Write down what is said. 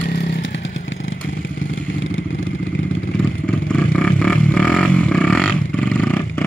(no speech)